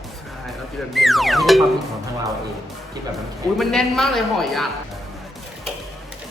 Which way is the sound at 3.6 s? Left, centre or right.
Centre.